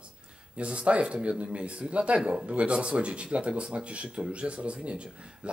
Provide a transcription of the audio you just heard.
Nie zostaje w tym jednym miejscu i dlatego były dorosłe dzieci, dlatego Smak Ciszy, który już jest rozwinięcie.